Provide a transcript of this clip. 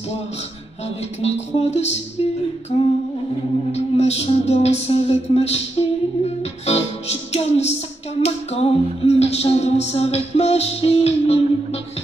Avec une croix dessus, quand machin danse avec machine, je gagne le sac à ma quand machin danse avec machine.